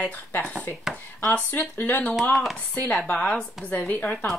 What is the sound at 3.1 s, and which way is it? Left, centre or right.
Speech, left.